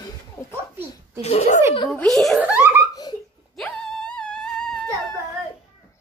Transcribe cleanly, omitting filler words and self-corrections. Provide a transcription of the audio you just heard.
Did you just say boobies? Yeah!